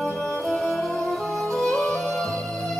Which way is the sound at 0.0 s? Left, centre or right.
Centre.